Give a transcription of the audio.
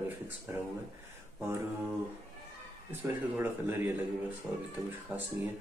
Fix भरा हुआ है। और इसमें से थोड़ा कलर ही अलग है बस, और इतना कुछ खास नहीं है।